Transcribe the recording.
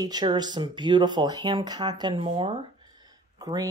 Features some beautiful Hancock and Moore green.